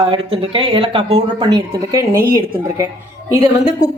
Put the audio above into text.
எடுத்துட்டுருக்கேன், ஏலக்காய் பவுடர் பண்ணி எடுத்துட்டுருக்கேன், நெய் எடுத்துட்டுருக்கேன். இதை வந்து குக்